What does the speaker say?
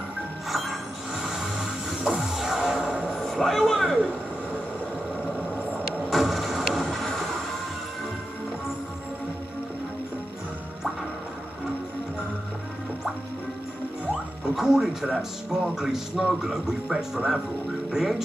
Fly away! According to that sparkly snow globe we fetched from Avril, the